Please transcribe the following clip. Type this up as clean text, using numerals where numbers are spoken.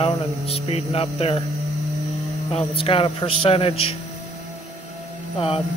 And speeding up there. It's got a percentage.